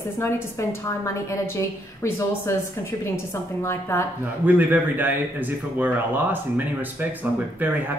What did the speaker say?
There's no need to spend time, money, energy, resources contributing to something like that. No, we live every day as if it were our last in many respects. Like, we're very happy.